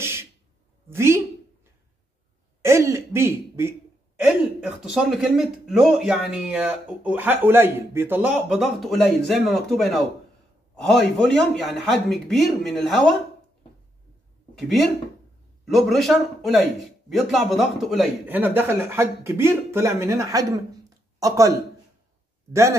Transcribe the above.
HV LP، L اختصار لكلمة low، يعني قليل، بيطلعه بضغط قليل زي ما مكتوب هنا اهو. high volume يعني حجم كبير من الهواء كبير، low pressure قليل، بيطلع بضغط قليل. هنا دخل حجم كبير، طلع من هنا حجم أقل. ده.